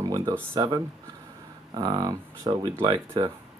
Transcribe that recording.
Windows 7. So we'd like to